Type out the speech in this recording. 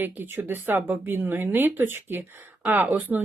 Деякі чудеса бобінної ниточки, а основні.